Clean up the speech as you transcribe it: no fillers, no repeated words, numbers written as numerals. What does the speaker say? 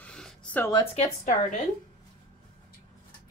So let's get started.